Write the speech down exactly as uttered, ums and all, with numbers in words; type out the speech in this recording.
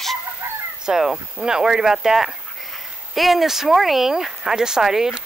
So I'm not worried about that. Then this morning I decided